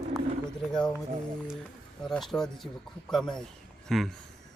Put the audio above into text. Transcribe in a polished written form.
गोद्रे गावामध्ये राष्ट्रवादीची खूप कामे आहेत.